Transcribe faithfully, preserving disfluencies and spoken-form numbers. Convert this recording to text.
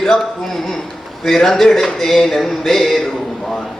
பிறப்பும் பிறந்திழைத்தேன் எம்பெருமான்.